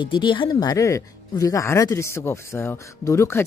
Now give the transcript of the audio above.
애들이 하는 말을 우리가 알아들을 수가 없어요. 노력하지.